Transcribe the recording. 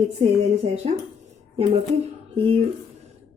mix ചെയ്തതിന് ശേഷം നമ്മൾക്ക് ഈ